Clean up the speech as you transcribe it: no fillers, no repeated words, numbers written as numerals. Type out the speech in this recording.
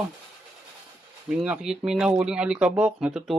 May nahuling alikabok. Natutulog.